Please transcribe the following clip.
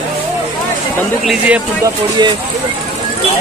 बंदूक लीजिए, फुग्गा फोड़िए।